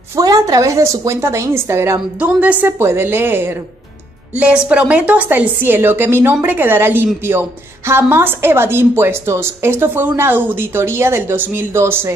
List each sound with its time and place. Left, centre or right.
0.1 s a woman's voice: right
2.2 s a woman's voice: right
4.6 s a woman's voice: centre; by 12.1 s right